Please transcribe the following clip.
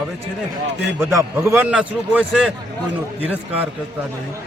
આવે છે ને તે બધા ભગવાનના સ્વરૂપ હોય છે, કોઈનો તિરસ્કાર કરતા નહીં.